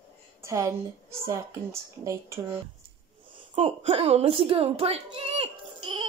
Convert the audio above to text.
10 seconds later. Oh, hang on, I think I'm.